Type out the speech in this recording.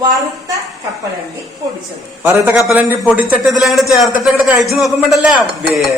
വറുത്ത കപ്പലണ്ടി പൊടിച്ചത്. വറുത്ത കപ്പലണ്ടി പൊടിച്ചിട്ട് ഇതിലങ്ങോട്ട് ചേർത്തിട്ട് അങ്ങോട്ട് കഴിച്ചു നോക്കുമ്പോണ്ടല്ലേ.